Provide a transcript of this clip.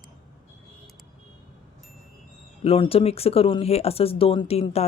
लोणचं मिक्स करून हे असंच 2-3 तास.